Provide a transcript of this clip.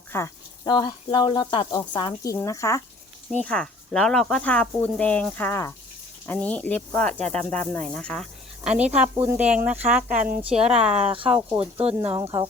ค่ะ เราตัดออก3กิ่งนะคะ นี่ค่ะ แล้วเราก็ทาปูนแดงค่ะ อันนี้เล็บก็จะดำๆหน่อยนะคะ อันนี้ทาปูนแดงนะคะ กันเชื้อราเข้าโคนต้นน้องเขา